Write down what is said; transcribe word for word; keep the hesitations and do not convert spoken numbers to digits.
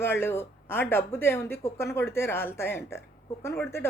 వాళ్ళు ఆ డబ్బుదేముంది, కుక్కను కొడితే రాలుతాయి అంటారు. కుక్కను కొడితే.